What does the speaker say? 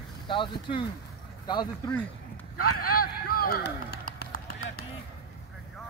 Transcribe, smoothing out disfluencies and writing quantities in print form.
1002, 1003. Got it, good. Oh.